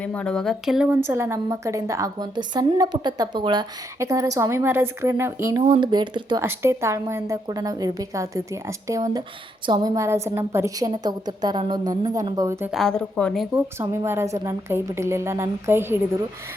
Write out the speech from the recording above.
ಮಾಡುವಾಗ ಕೆಲವೊಂದು ಸಲ ನಮ್ಮ ಕಡೆಯಿಂದ ಆಗುವಂಥ ಸಣ್ಣ ಪುಟ್ಟ ತಪ್ಪುಗಳ, ಯಾಕಂದ್ರೆ ಸ್ವಾಮಿ ಮಹಾರಾಜ್ ಕಡೆ ನಾವು ಏನೋ ಒಂದು ಬೇಡ್ತಿರ್ತೀವಿ, ಅಷ್ಟೇ ತಾಳ್ಮೆಯಿಂದ ಕೂಡ ನಾವು ಇರಬೇಕಾಗ್ತೈತಿ. ಅಷ್ಟೇ ಒಂದು ಸ್ವಾಮಿ ಮಹಾರಾಜರು ನಮ್ಮ ಪರೀಕ್ಷೆಯನ್ನು ತಗೋತಿರ್ತಾರೆ ಅನ್ನೋದು ನನಗೆ ಅನುಭವ ಇದೆ. ಆದರೂ ಕೊನೆಗೂ ಸ್ವಾಮಿ ಮಹಾರಾಜರು ನನ್ನ ಕೈ ಬಿಡಲಿಲ್ಲ, ನನ್ನ ಕೈ ಹಿಡಿದರು.